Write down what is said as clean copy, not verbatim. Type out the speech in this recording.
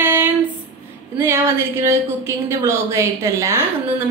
Friends, ഇന്ന് ഞാൻ വന്നിരിക്കുന്നത് കുക്കിങ്ങിന്റെ വ്ളോഗായിട്ടല്ല. ഇന്ന്.